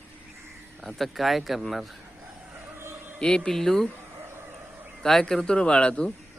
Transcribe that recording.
आता काय करणार? ए पिल्लू, काय करतो रे बाळा तू?